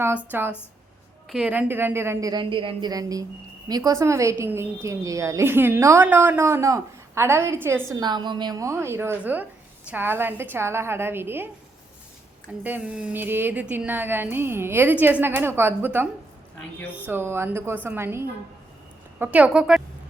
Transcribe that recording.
Chaas chaas. Okay, రండి రండి రండి రండి రండి రండి, మీకోసమే వెయిటింగ్. ఇంకేం చేయాలి? No no no no, హడావిడి చేస్తున్నాము మేము ఈరోజు. చాలా అంటే చాలా హడావిడి. అంటే మీరు ఏది తిన్నా కానీ, ఏది చేసినా కానీ ఒక అద్భుతం. Thank you. So అందుకోసమని ఓకే, ఒక్కొక్క.